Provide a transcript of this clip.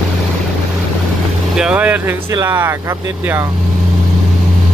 เดี๋ยวก็จะถึงศิลาอาสน์ครับนิดเดียว